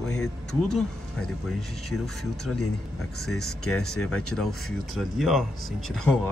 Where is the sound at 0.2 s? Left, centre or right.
Centre.